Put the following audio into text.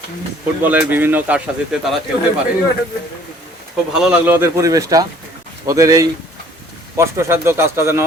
ফুটবলের বিভিন্ন কারসাজিতে তারা খেলতে পারে। খুব ভালো লাগলো ওদের পরিবেশটা, ওদের এই কষ্টসাধ্য কাজটা যেন।